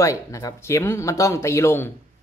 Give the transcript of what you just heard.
นะครับ เข็มมันต้องตีลง